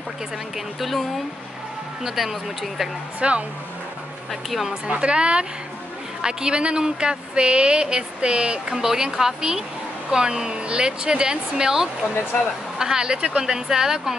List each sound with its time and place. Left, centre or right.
0.7 s speech: centre
3.2 s speech: right
4.3 s speech: centre
4.8 s speech: right
8.7 s a woman's voice: centre